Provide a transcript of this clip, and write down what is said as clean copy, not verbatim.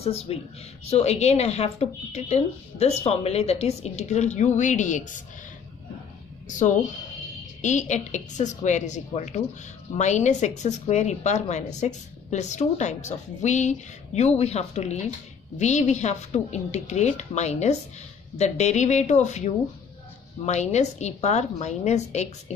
Is v. So again I have to put it in this formula, that is integral uv dx. So e at x square is equal to minus x square e power minus x plus 2 times of v, u we have to leave, v we have to integrate, minus the derivative of u minus e power minus x.